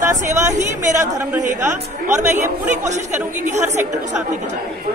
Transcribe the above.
सेवा ही मेरा धर्म रहेगा और मैं ये पूरी कोशिश करूंगी कि हर सेक्टर को साथ लेके चलूं।